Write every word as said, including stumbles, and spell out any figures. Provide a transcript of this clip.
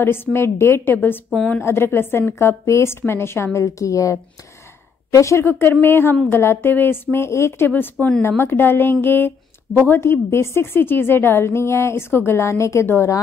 और इसमें डेढ़ टेबलस्पून अदरक लहसुन का पेस्ट मैंने शामिल किया है। प्रेशर कुकर में हम गलाते हुए इसमें एक टेबलस्पून नमक डालेंगे। बहुत ही बेसिक सी चीज़ें डालनी है इसको गलाने के दौरान।